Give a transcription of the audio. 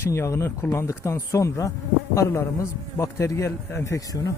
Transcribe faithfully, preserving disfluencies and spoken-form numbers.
Yağını kullandıktan sonra arılarımız bakteriyel enfeksiyonu.